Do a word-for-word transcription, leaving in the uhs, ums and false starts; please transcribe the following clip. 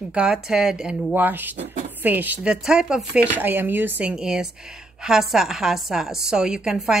Gutted and washed fish. The type of fish I am using is hasa hasa. So you can find